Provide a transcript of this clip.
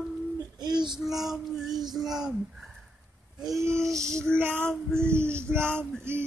Islam, Islam, Islam, Islam.